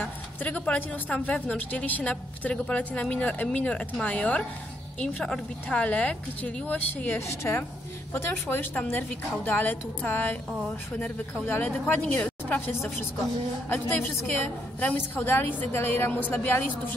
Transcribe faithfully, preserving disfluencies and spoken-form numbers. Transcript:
Pterygopalatinus tam wewnątrz dzieli się na pterygopalatina minor, minor et major. Infraorbitale dzieliło się jeszcze. Potem szło już tam nervi caudale tutaj, o, szły nerwy caudale. Dokładnie nie wiem, sprawdźcie to wszystko. Ale tutaj wszystkie ramus caudalis i tak dalej, ramus labialis, tu.